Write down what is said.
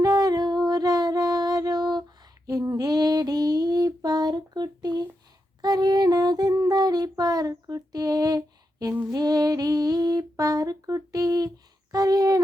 രാരോ രാരാരോ എന്റേടി Parukutty കരയണതെന്താടി പാറുക്കുട്ടിയെ, എന്റേടി Parukutty കരയണ.